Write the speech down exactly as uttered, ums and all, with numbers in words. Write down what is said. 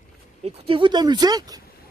Écoutez-vous de la musique?